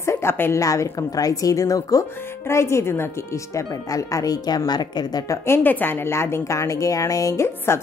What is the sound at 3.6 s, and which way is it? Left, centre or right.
Speech, left.